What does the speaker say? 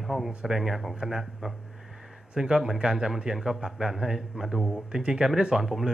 ห้องแสดงงานของคณะเนาะ ซึ่งก็เหมือนกันอาจารย์มนเทียนก็ผลักดันให้มาดู จริงๆแกไม่ได้สอนผมเลย